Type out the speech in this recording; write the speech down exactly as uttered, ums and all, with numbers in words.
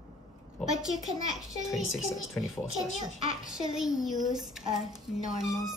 Oh, But you can actually can twenty-six, that's twenty-four you, can you actually use a normal